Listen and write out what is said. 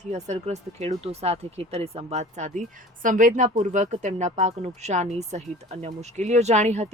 અસરગ્રસ્ત ખેડૂતો સાથે ખેતરે સંવાદ સાધી સંવેદનાપૂર્વક તેમના પાક નુકસાની સહિત અન્ય મુશ્કેલીઓ જાણી હતી.